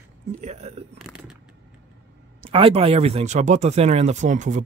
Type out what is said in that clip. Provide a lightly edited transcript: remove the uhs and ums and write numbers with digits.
I buy everything. So I bought the thinner and the floor improver.